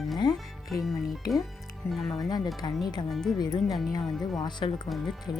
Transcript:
Clean பண்ணிவிட்டு நம்ம வந்து அந்த தண்ணியில் வந்து வெறும் தண்ணியாக வந்து வாசலுக்கு வந்து.